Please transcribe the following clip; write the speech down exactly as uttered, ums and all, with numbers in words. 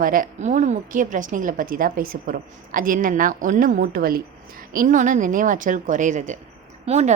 வர மூணு முக்கிய பிரச்சனைகளை பற்றி தான் பேச போகிறோம். அது என்னென்னா, ஒன்று மூட்டு வலி, இன்னொன்று நினைவாற்றல் குறையிறது, மூன்றாவது.